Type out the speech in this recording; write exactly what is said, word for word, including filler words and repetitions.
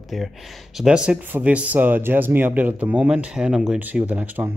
There. So that's it for this uh, Jasmy update at the moment, and I'm going to see you with the next one.